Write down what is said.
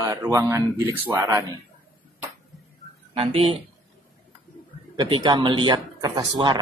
Ruangan bilik suara nih. Nanti ketika melihat kertas suara.